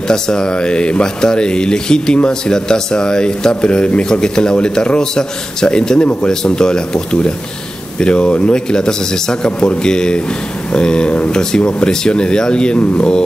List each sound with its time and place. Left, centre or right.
0.1 s speech: centre